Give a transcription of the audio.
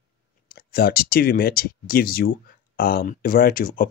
that TiviMate gives you a variety of